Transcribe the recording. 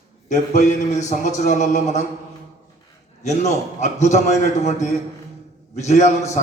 78 సంవత్సరాలలో మనం ఎన్నో అద్భుతమైనటువంటి విజయాలను.